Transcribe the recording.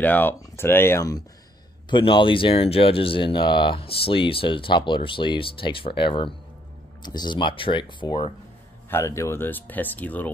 Out. Today I'm putting all these Aaron Judges in sleeves, so the Toploader sleeves takes forever. This is my trick for how to deal with those pesky little